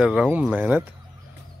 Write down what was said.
कर रहा हूँ मेहनत।